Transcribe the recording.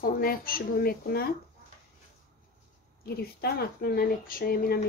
Хонаи хушбӯ мекунад. Гирифтам, акнун намекушоем, ина.